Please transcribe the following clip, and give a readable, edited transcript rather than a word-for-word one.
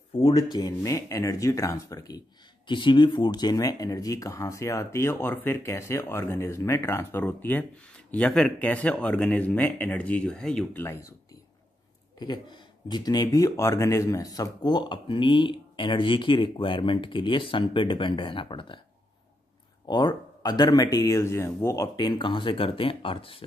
Food chain में energy transfer की। किसी भी फूड चेन में एनर्जी कहाँ से आती है और फिर कैसे ऑर्गेनिज्म में ट्रांसफ़र होती है, या फिर कैसे ऑर्गेनिज्म में एनर्जी जो है यूटिलाइज होती है। ठीक है, जितने भी ऑर्गेनिज्म हैं सबको अपनी एनर्जी की रिक्वायरमेंट के लिए सन पे डिपेंड रहना पड़ता है, और अदर मटेरियल्स जो हैं वो ऑब्टेन कहाँ से करते हैं? अर्थ से।